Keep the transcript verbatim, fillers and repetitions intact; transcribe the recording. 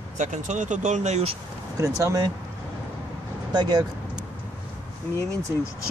Zakręcone to dolne już wkręcamy tak jak mniej więcej już.